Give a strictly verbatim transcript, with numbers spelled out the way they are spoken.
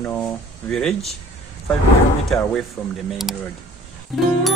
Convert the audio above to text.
Village, five kilometers away from the main road.